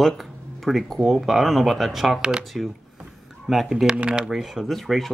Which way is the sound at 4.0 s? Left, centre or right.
Centre.